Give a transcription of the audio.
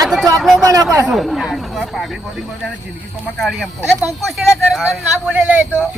આ તો ચોપડો બને પાછો. પાઘડી બધી બધાને જિંદગી કોમાં કાઢી એમ કહું. અરે કંકોત્રી કરે તને ના બોલેલા એ તો.